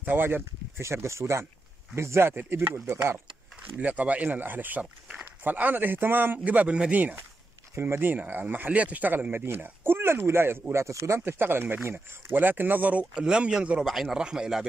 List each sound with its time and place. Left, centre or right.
0.0 s speech: right
3.8 s speech: right
7.7 s speech: right; by 14.7 s centre